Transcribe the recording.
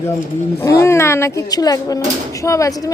না না, কিচ্ছু লাগবে না, সব আছে। তুমি।